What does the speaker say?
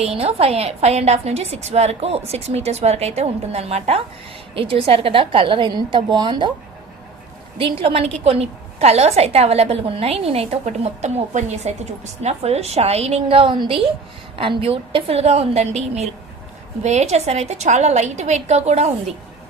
5, 5.5 నుంచి 6 వరకు, 6 మీటర్స్ వరకు అయితే ఉంటుందన్నమాట. ఇది చూసారు కదా, కలర్ ఎంత బాగుందో. దీంట్లో మనకి కొన్ని కలర్స్ అయితే అవైలబుల్గా ఉన్నాయి. నేనైతే ఒకటి మొత్తం ఓపెన్ చేసి అయితే చూపిస్తున్నా. ఫుల్ షైనింగ్గా ఉంది అండ్ బ్యూటిఫుల్గా ఉందండి. మీరు వేర్ చేస్తానైతే చాలా లైట్ వెయిట్గా కూడా ఉంది.